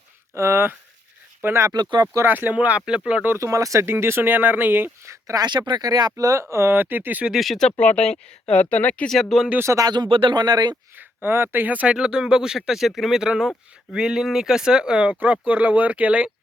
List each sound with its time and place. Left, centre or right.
0.3 s speech: right
1.7 s speech: right
2.2 s speech: right
3.3 s speech: right
3.9 s speech: right
5.3 s speech: right
6.4 s speech: right
7.3 s speech: centre
7.8 s speech: centre
9.3 s speech: centre
9.7 s speech: right
10.9 s speech: right; by 15.1 s centre
15.2 s speech: right